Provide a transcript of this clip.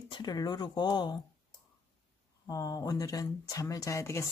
를 누르고 오늘은 잠을 자야 되겠습니다.